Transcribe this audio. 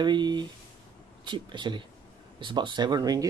Very cheap actually. It's about 7 ringgit.